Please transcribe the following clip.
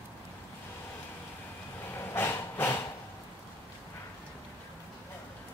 (no speech)